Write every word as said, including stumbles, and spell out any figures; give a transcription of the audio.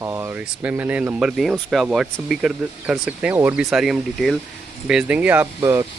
और इसमें मैंने नंबर दिए हैं, उस पर आप व्हाट्सअप भी कर कर सकते हैं और भी सारी हम डिटेल भेज देंगे। आप।